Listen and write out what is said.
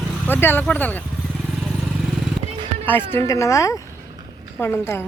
వద్దు, వెళ్ళకూడదు అలాగా. ఐస్ క్రీమ్ తిన్నావా? పండుతా.